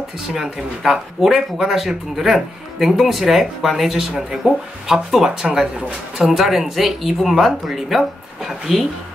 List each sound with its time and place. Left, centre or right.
0.3 s speech: centre
4.4 s speech: right; by 8.8 s centre